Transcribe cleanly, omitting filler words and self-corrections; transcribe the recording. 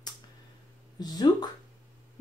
Zoek.